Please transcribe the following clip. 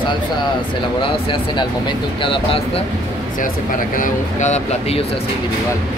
Salsas elaboradas se hacen al momento en cada pasta, se hace para cada platillo, se hace individual.